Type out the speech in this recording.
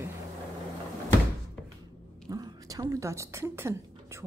창문도 아주 튼튼. 좋아.